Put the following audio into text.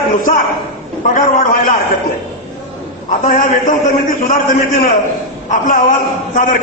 नुसार पगारवाढ व्हायला हरकत नाही. आता ह्या वेतन समिती सुधार समितीनं आपला अहवाल सादर.